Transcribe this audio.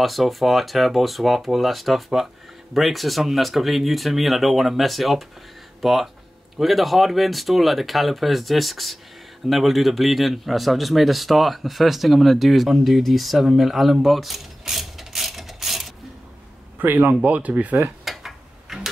So far, turbo swap, all that stuff, but brakes is something that's completely new to me and I don't want to mess it up. But we'll get the hardware installed, like the calipers, discs, and then we'll do the bleeding. Right, so I've just made a start. The first thing I'm going to do is undo these 7mm Allen bolts. Pretty long bolt, to be fair.